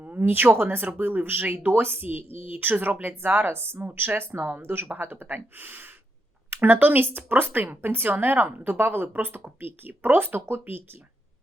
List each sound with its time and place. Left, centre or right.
0.0 s a woman's voice: right